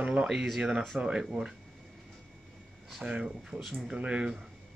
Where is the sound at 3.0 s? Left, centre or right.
Centre.